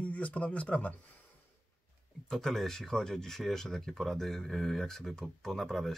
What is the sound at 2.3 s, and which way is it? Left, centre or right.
Speech, centre.